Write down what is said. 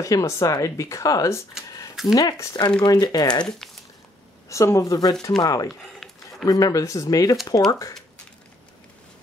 Him aside because next I'm going to add some of the red tomalley. Remember, this is made of pork.